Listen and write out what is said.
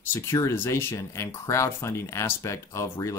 securitization, and crowdfunding aspect of real